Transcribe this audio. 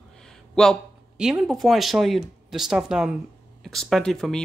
Well, even before I show you the stuff that I'm expecting from